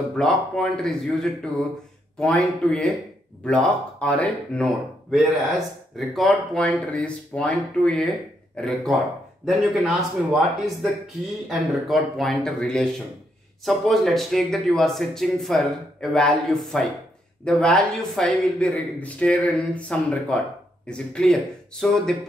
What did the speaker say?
The block pointer is used to point to a block or a node, whereas record pointer is point to a record. Then you can ask me, what is the key and record pointer relation? Suppose let's take that you are searching for a value 5. The value 5 will be stored in some record. Is it clear? So the